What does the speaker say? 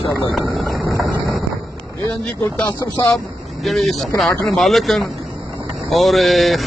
ماشاءاللہ جی۔ اے ہن جی گل تاثر صاحب، جڑے اس گھراٹ نے مالک ہن اور